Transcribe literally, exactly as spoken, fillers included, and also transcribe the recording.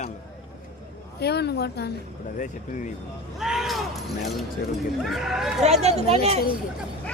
ఏమని కొడతాను? ఇప్పుడు అదే చెప్పింది నీకు, నేల చెరువు గిత్తలు. చెరువు.